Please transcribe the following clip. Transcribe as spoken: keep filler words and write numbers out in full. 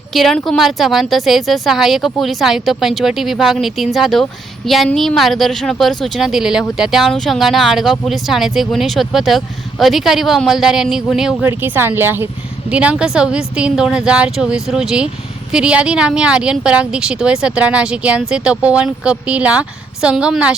किरणकुमार चव्हाण तसेच सहाय्यक पोलीस आयुक्त पंचवटी विभाग नितीन जाधव यांनी मार्गदर्शनपर सूचना दिलेल्या होत्या. त्या अनुषंगानं आडगाव पोलीस ठाण्याचे गुन्हे शोध पथक अधिकारी व अंमलदार यांनी गुन्हे उघडकीस आणले आहेत. दिनांक सव्वीस तीन दोन हजार चोवीस रोजी फिर्यादी नामे आर्यन पराग दीक्षित, वय सतरा, नाशिक यांचे तपोवन कपिला संगम नाशिक.